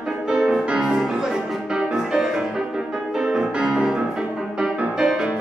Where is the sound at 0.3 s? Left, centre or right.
Centre.